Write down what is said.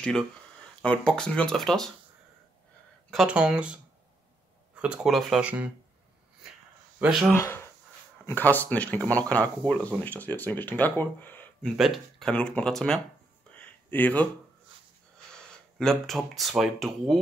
Stiele. Damit boxen wir uns öfters. Kartons, Fritz-Cola-Flaschen, Wäsche, ein Kasten. Ich trinke immer noch keinen Alkohol, also nicht, dass ihr jetzt denkt, ich trinke Alkohol. Ein Bett, keine Luftmatratze mehr. Ehre. Laptop, zwei Drogen.